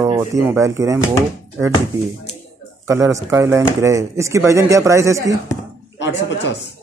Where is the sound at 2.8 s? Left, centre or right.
Centre.